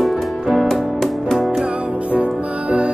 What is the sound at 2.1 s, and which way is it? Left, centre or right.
Music, right.